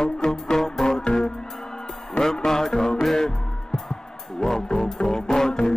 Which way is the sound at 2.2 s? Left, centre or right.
Centre.